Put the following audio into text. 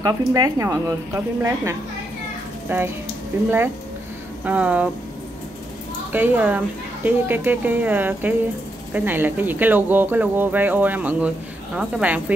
Có phím led nha mọi người, có phím led nè. Đây, phím led. Cái này là cái gì? Cái logo Vaio nha mọi người. Đó, cái bàn phím.